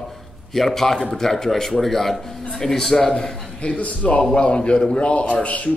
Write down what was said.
He had a pocket protector, I swear to God. And he said, hey, this is all well and good, and we all are super